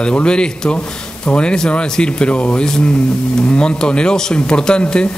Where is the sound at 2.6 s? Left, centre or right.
Centre.